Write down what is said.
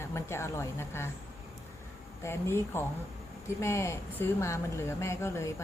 มันจะอร่อยนะคะ แต่อันนี้ของที่แม่ซื้อมามันเหลือแม่ก็เลย